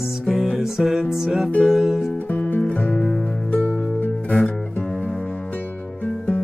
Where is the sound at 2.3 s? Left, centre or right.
Left.